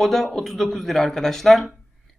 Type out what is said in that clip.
O da 39 lira arkadaşlar.